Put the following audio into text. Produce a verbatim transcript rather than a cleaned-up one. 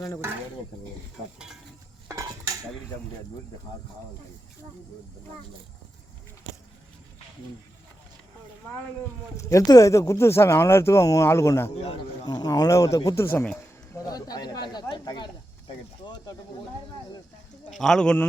எடுத்துக்கோ, இது கொடுத்துரு சாமி. அவங்கள எடுத்துக்கோ, அவங்க ஆளுக்கு ஒன்று. அவங்கள ஒருத்தர் கொடுத்துரு சாமி. ஆளுக்கு ஒன்று.